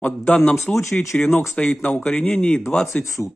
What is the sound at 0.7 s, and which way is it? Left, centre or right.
Speech, left.